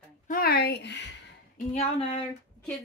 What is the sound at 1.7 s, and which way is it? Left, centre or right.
Speech, left.